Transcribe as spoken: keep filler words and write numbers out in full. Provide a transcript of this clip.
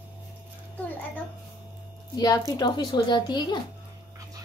ये आपकी टॉफी सो जाती है क्या?